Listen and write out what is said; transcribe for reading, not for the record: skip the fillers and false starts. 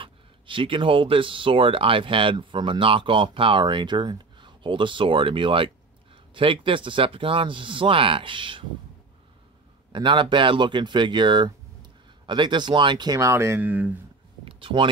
She can hold this sword I've had from a knockoff Power Ranger and hold a sword and be like, take this, Decepticons, slash. And not a bad looking figure. I think this line came out in 20.